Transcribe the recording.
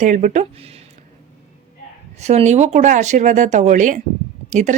ಹೇಳ್ಬಿಟ್ಟು. ಸೊ ನೀವು ಕೂಡ ಆಶೀರ್ವಾದ ತಗೊಳ್ಳಿ. ಈ ಥರ.